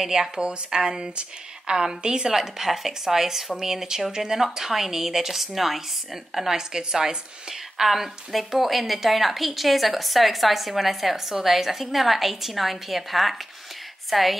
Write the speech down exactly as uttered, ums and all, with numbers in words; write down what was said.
Apples, and um, these are like the perfect size for me and the children. They're not tiny, they're just nice and a nice good size. Um, they brought in the donut peaches. I got so excited when I saw those. I think they're like eighty-nine p a pack. So.